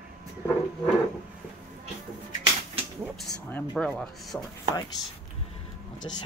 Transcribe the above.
Whoops, my umbrella. Sorry, folks. I'll just